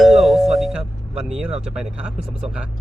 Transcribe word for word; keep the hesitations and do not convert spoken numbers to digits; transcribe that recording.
ลโหลสวัสดีครับ วันนี้เราจะไปไหนครับคุณสมประสงค์คะ?